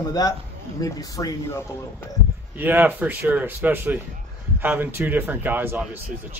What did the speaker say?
Of that maybe freeing you up a little bit. Yeah, for sure. Especially having two different guys, obviously, is a